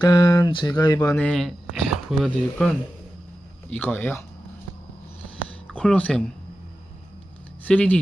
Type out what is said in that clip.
일단 제가 이번에 보여드릴 건 이거예요. 콜로세움 3D.